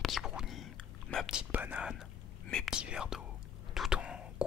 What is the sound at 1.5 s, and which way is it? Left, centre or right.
Whispering, right.